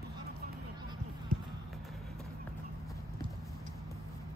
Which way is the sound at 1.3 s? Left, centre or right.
Right.